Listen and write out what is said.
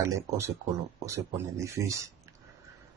O se pone difícil.